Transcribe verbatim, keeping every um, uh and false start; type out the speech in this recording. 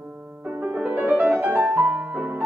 (no speech)